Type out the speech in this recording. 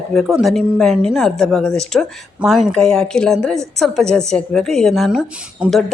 ಹಾಕಬೇಕು. ಒಂದು ನಿಂಬೆಹಣ್ಣಿನ ಅರ್ಧ ಭಾಗದಷ್ಟು. ಮಾವಿನಕಾಯಿ ಹಾಕಿಲ್ಲ ಅಂದರೆ ಸ್ವಲ್ಪ ಜಾಸ್ತಿ ಹಾಕಬೇಕು. ಈಗ ನಾನು ದೊಡ್ಡ.